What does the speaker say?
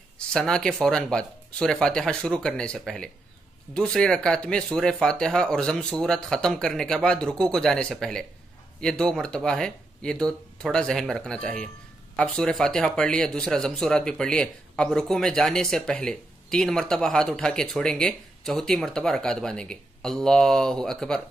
सना के फ़ौरन बाद सूरह फातिहा शुरू करने से पहले। दूसरी रकात में सूरह फातिहा और ज़म सूरत ख़त्म करने के बाद रुकू को जाने से पहले। ये दो मरतबा है, ये दो थोड़ा जहन में रखना चाहिए। अब सूरह फातिहा पढ़ लिए, दूसरा ज़म सूरत भी पढ़ लिए, अब रुकू में जाने से पहले 3 मरतबा हाथ उठा के छोड़ेंगे, चौथी मरतबा रकात बांधेंगे। अल्लाहु अकबर।